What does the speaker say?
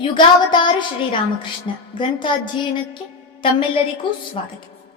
ಯುಗಾವತಾರ ಶ್ರೀರಾಮಕೃಷ್ಣ ಗ್ರಂಥಾಧ್ಯಯನಕ್ಕೆ ತಮ್ಮೆಲ್ಲರಿಗೂ ಸ್ವಾಗತ.